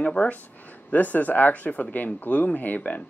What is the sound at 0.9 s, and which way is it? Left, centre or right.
Speech, left.